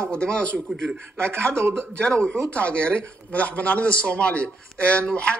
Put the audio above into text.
Wadamadaas uu ku jiro, laakiin hadda China wuxuu taageeray madax banaanida Soomaaliya. Waxaan.